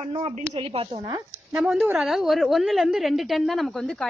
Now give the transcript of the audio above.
பண்ணோம் அப்படின்னு சொல்லி பார்த்தோம்னா நம்ம வந்து ஒரு அதாவது ஒரு 1ல இருந்து 2 டன் தான் நமக்கு வந்து.